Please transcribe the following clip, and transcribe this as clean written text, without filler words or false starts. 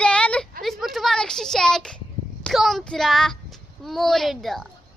Wysportowany Krzysiek kontra Mordo.